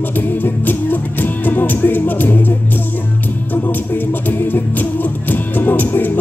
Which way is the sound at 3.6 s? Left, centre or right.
Left.